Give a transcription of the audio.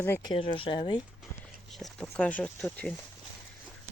Великий рожевий. Зараз покажу, тут він.